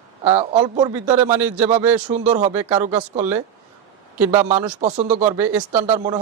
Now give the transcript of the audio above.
অল্পর ভিতরে মানে যেভাবে সুন্দর হবে কারুকাজ করলে কিংবা মানুষ পছন্দ করবে, স্ট্যান্ডার্ড মনে।